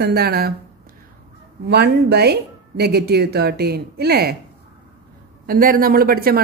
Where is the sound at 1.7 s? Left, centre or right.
Right.